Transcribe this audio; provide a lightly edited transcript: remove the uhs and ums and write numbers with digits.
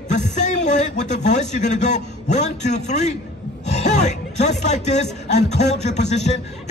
The same way with the voice, you're gonna go 1, 2, 3, hoy, just like this, and hold your position.